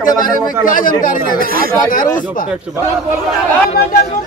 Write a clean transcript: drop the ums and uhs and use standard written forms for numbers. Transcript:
के बारे में क्या जानकारी देगा? आपका घर उस पार।